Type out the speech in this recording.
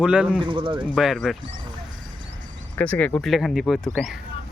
गुलाल. तीन गुलाल आहे. बर बर. कसं काय, कुठल्या खांदी पळतो काय?